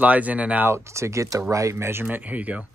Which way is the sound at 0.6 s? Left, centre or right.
Right.